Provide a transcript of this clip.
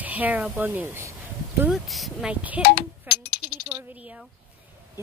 Terrible news. Boots, my kitten from the kitty tour video,